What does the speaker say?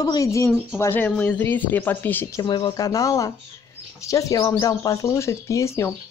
Добрый день, уважаемые зрители и подписчики моего канала. Сейчас я вам дам послушать песню.